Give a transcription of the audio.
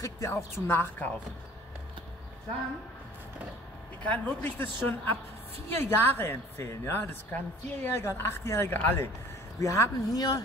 Kriegt ihr auch zum Nachkaufen. Dann, ich kann wirklich das schon ab 4 Jahre empfehlen. Ja? Das kann 4-Jährige und 8-Jährige alle. Wir haben hier